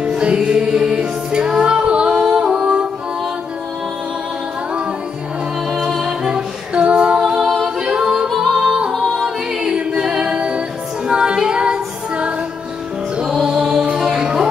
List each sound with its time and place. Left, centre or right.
0.0 s music: right
6.0 s music: right
7.2 s a capella: centre
8.3 s yodeling: centre
8.5 s music: right
9.0 s a capella: centre
11.1 s music: right